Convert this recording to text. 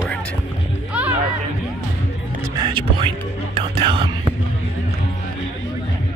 It's match point. Don't tell him.